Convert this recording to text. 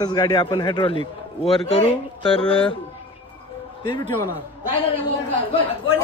गाडी आपण हायड्रॉलिक वर करू तर ते बी ठेवा ना.